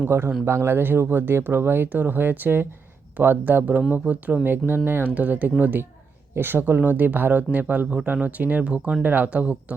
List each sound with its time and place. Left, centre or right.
0.1 s speech: right; by 9.7 s centre